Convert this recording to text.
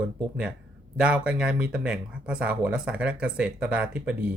ปุ๊บเนี่ยดาวการงานมีตำแหน่งภาษาโหราศาสตร์เกษตราธิบดี